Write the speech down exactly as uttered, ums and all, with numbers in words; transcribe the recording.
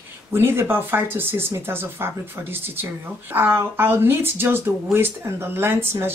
We need about five to six meters of fabric for this tutorial. I'll, I'll need just the waist and the length measurement.